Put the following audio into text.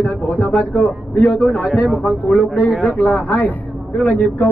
Thành phố San Francisco. Bây giờ tôi nói thêm một phần phụ lục đi rất là hay, tức là nhịp cầu.